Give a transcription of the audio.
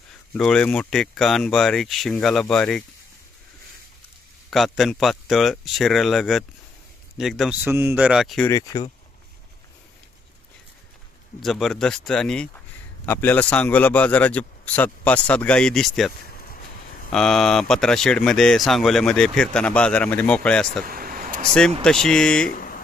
डोळे मोठे, कान बारीक, शिंगाला बारीक, कातन पातळ, शरीरालगत एकदम सुंदर, आखीव रेखीव, जबरदस्त. आणि आपल्याला सांगोला बाजारात जे 5-7 गायी दिसतात पत्रा शेडमध्ये, सांगोल्यामध्ये फिरताना बाजारामध्ये मोकळ्या असतात, सेम तशी.